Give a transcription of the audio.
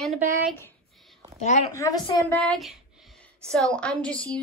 Sandbag, but I don't have a sandbag, so I'm just